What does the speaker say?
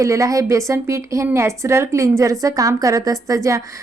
केलेलं आहे. बेसन पीठ हे नॅचरल क्लिन्झरचं काम करत असतं. ज्या